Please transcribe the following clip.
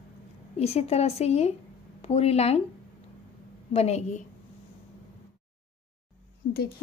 इसी तरह से ये पूरी लाइन बनेगी। देखिए।